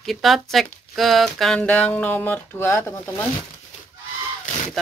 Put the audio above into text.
Kita cek ke kandang nomor 2 teman-teman. Kita